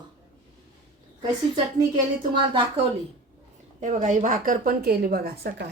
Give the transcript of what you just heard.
कशी चटणी केली तुम्हाला दाखवली. हे बघा, ही भाकर पण केली बघा सकाळी.